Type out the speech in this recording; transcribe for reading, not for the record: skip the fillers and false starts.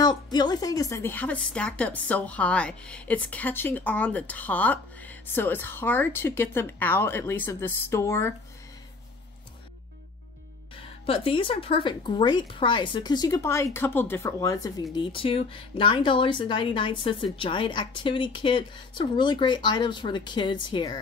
Now, the only thing is that they have it stacked up so high. It's catching on the top, so it's hard to get them out, at least of the store. But these are perfect, great price, because you could buy a couple different ones if you need to. $9.99 a giant activity kit. Some really great items for the kids here.